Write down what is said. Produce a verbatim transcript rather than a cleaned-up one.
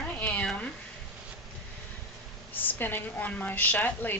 I am spinning on my Shetland.